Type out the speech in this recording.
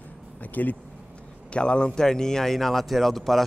Aquela lanterninha aí na lateral do para.